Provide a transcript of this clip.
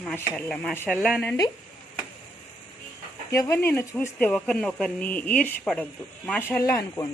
మాషల్లా మాషల్లా అనండి. ఎవరినైనా చూస్తే ఒకరినొకరిని ఈర్ష్యపడొద్దు, మాషల్లా అనుకోండి.